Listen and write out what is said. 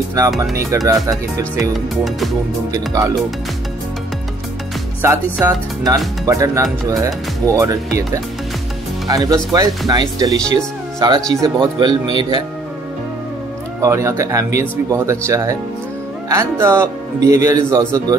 इतना मन नहीं कर रहा था कि फिर से बोन को ढूंढ ढूंढ के निकालो। साथ ही साथ नान, बटर नान जो है वो ऑर्डर किए थे and it was quite nice, delicious. सारा चीज़ें बहुत वेल मेड है और यहाँ का एम्बियंस भी बहुत अच्छा है and the behaviour is also good.